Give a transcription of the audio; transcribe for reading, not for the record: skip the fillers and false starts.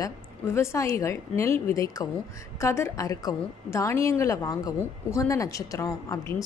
விவசாயிகள் நெல் விதைக்கவும் கதிர் அறுக்கவும் தானியங்களை வாங்கவும் உகந்த நட்சத்திரம் அப்படின்னு.